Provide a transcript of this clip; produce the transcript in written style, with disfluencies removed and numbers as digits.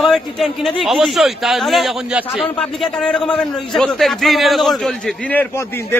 Train কিনে দিক। অবশ্যই, তা নিয়ে যখন যাচ্ছে। সাধারণ পাবলিকের কেন এরকম ভাবে? প্রত্যেক দিন এরকম চলছে, দিনের পর দিন।